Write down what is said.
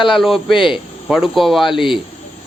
లోపే పడుకోవాలి.